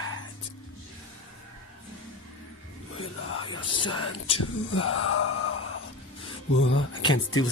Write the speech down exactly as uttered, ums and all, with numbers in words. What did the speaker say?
Will I ascend to hell? Will I, I can't still.